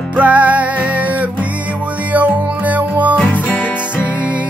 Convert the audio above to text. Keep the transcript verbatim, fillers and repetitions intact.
Pride, we were the only ones that could see.